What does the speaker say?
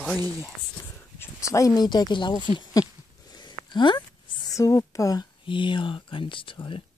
Ui, schon 2 Meter gelaufen. Ha? Super. Ja, ganz toll.